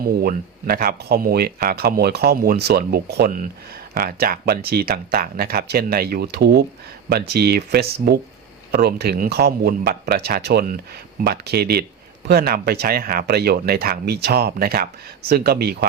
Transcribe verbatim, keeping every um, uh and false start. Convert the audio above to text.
มูลนะครับขโมยอ่าขโมยข้อมูลส่วนบุคคล อ่าจากบัญชีต่างๆนะครับ เช่นใน YouTube บัญชี Facebook รวมถึงข้อมูลบัตรประชาชน บัตรเครดิต เพื่อนำไปใช้หาประโยชน์ในทางมิชอบนะครับ ซึ่งก็มีความ